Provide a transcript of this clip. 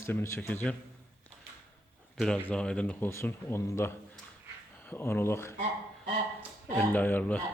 Sistemini çekeceğim. Biraz daha aydınlık olsun. Onun da analog elle ayarlı.